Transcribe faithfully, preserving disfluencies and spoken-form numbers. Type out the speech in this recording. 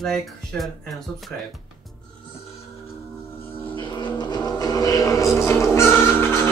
Like, share and subscribe.